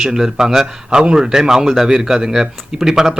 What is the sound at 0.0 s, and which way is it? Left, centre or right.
A man's voice, centre.